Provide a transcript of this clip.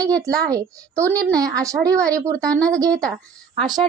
घेतला आहे. तो निर्णय आषाढी वारीपुरता न घेता आषाढी.